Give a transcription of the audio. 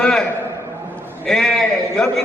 Yawbi.